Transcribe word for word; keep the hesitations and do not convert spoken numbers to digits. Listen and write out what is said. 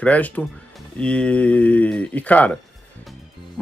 Crédito. E, e cara,